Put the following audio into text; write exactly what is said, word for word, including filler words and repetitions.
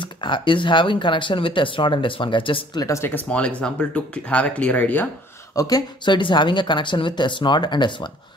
Uh, is having connection with S naught and S one, guys. Just let us take a small example to have a clear idea. Okay, so it is having a connection with S naught and S one.